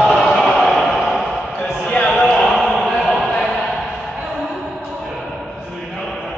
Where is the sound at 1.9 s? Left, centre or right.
Left.